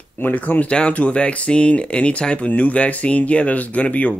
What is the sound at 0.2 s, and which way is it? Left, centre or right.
Speech, left.